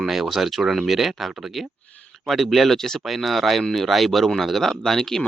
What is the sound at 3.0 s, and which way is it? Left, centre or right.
Speech, centre.